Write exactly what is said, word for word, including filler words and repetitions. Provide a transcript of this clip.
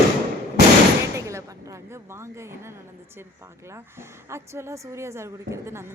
சேட்டைகளை பண்ணுறாங்க. வாங்க, என்ன நடந்துச்சுன்னு பார்க்கலாம். ஆக்சுவலாக சூர்யா சார் குடிக்கிறது நந்தினி.